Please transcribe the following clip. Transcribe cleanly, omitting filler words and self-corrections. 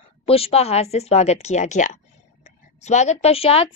पुष्पाहार से स्वागत किया गया। स्वागत पश्चात।